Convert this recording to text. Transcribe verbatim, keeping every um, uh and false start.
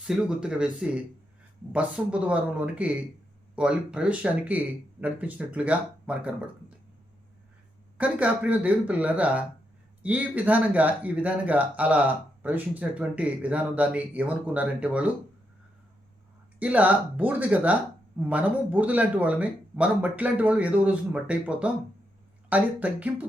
సిలువు గుర్తుగా వేసి భస్మ బుధవారంలోనికి వాళ్ళు ప్రవేశానికి నడిపించినట్లుగా మనకు కనబడుతుంది. కనుక ప్రియ దేవుని పిల్లలారా, ఈ విధానంగా ఈ విధానంగా అలా ప్రవేశించినటువంటి విధానం దాన్ని ఏమనుకున్నారంటే వాళ్ళు, ఇలా బూడిద కదా, మనము బూడిద లాంటి వాళ్ళమే, మనం మట్టి లాంటి వాళ్ళు, ఏదో రోజు మట్టి అయిపోతాం అని తగ్గింపు.